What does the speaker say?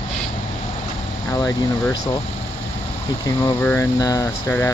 Allied Universal. He came over and started.